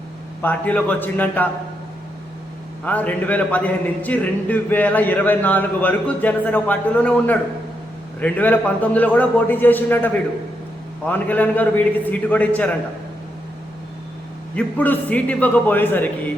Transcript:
పార్టీలోకి వచ్చిండంట. 2015 నుంచి 2024 వరకు జనసేన పార్టీలోనే ఉన్నాడు. 2019లో కూడా పోటీ చేసిండట వీడు. పవన్ కళ్యాణ్ గారు వీడికి సీటు కూడా ఇచ్చారంట. ఇప్పుడు సీట్ ఇవ్వకపోయేసరికి.